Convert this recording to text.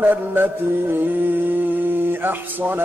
الَّتِي أَحْصَنَتْ.